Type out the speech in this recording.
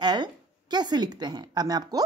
कैसे लिखते हैं, अब मैं आपको।